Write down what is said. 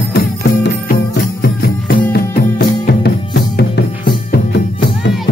(no speech)